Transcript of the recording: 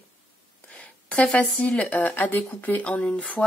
Très facile à découper en une fois.